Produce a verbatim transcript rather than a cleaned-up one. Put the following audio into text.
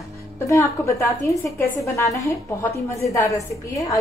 तो मैं आपको बताती हूँ इसे कैसे बनाना है। बहुत ही मज़ेदार रेसिपी है।